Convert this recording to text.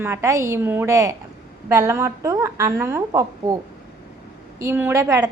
ఈ మూడే, బెల్లమట్టు, అన్నము, పప్పు, ఈ మూడే పెడతాం.